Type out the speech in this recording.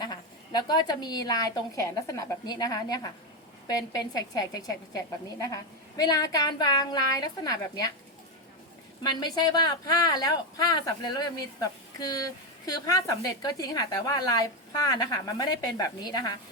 นะคะ แล้วก็จะมีลายตรงแขนลักษณะแบบนี้นะคะ เนี่ยค่ะ เป็นแฉกแฉกแฉกแฉกแฉกแบบนี้นะคะ เวลาการวางลายลักษณะแบบเนี้ย มันไม่ใช่ว่าผ้าแล้วผ้าสำเร็จแล้วจะมีแบบคือผ้าสำเร็จก็จริงค่ะ แต่ว่าลายผ้านะคะ มันไม่ได้เป็นแบบนี้นะคะ